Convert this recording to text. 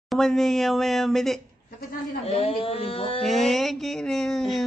Dapat na dinagdag, hindi ko libo.